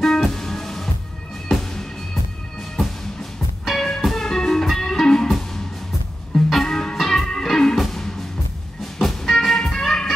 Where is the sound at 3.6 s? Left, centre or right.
Centre.